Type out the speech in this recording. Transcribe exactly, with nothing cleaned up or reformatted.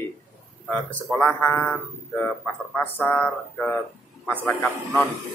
Ke sekolahan, ke pasar-pasar, ke masyarakat non.